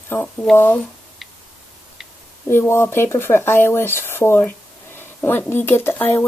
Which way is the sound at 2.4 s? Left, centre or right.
Left.